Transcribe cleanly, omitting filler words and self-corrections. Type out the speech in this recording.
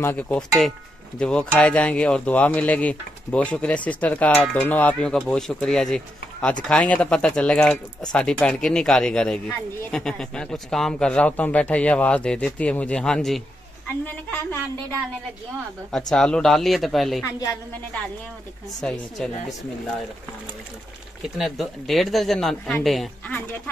के कोफ्ते जो वो खाए जाएंगे और दुआ मिलेगी। बहुत शुक्रिया सिस्टर का, दोनों आपियों का बहुत शुक्रिया जी। आज खाएंगे तो पता चलेगा ਸਾਡੀ ਭੈਣ कितनी कारीगर हैगी। हाँ जी, ये तो बात। मैं कुछ काम कर रहा होता हूँ बैठा, ये आवाज दे देती है मुझे। हाँ जी। और मैंने कहा मैं अंडे डालने लगी हूँ अब। अच्छा, आलू डाल लिए थे पहले ही? हाँ जी, आलू मैंने डाल लिए हैं, वो देखो। सही है, चलें, बिस्मिल्लाहिर्रहमानिर्रहीम। कितने, 1.5 दर्जन अंडे हैं? हाँ जी।